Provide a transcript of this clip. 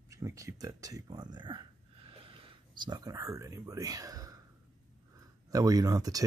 Just going to keep that tape on there. It's not going to hurt anybody. That way you don't have to take